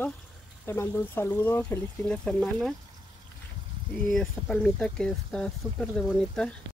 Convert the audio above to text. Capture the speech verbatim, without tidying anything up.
Te mando un saludo, feliz fin de semana. Y esta palmita que está súper de bonita.